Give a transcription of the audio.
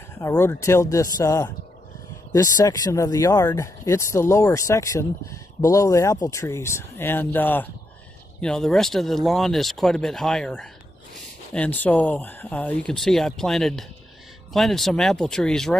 I rototilled this section of the yard. It's the lower section below the apple trees, and you know, the rest of the lawn is quite a bit higher. And so you can see I planted some apple trees.